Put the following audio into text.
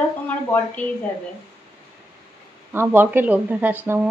তোমার বরকেই যাবে। আমার বরকে লোভ দেখাস না।